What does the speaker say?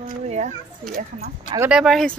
এয়া চিৰিয়াখানা। আগতে এবাৰ আহিছিলোঁ।